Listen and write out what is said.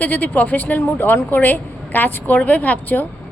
যদি professional mood on করে কাজ করবে ভাবছো,